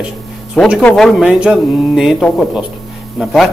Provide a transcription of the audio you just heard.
С Logical Volume Manager не е толкова просто. На практика.